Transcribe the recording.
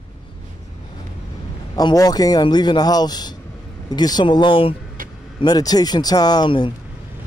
I'm walking, I'm leaving the house to get some alone meditation time and